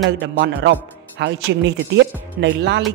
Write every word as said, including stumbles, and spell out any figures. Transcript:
នៅតំបន់អឺរ៉ុប ហើយជាងនេះទៅទៀតនៅ La Liga។